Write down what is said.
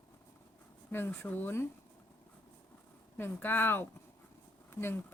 10 19 1